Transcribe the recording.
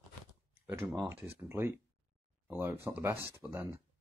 Bedroom art is complete, although it's not the best, but then